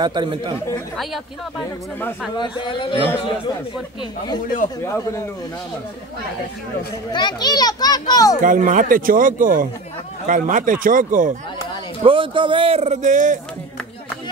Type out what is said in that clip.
Está alimentando. Ay, aquí no va a la opción de No. ¿Por qué? Cuidado con el nudo, nada más. Tranquilo, Coco. Calmate, Choco. Calmate, Choco. Punto verde.